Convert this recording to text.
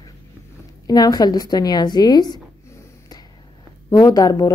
Инам хел, дӯстони азиз, бо дар бораи.